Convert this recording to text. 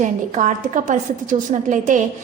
ఇక ఆర్థిక పరిస్థితి చూసినట్లయితే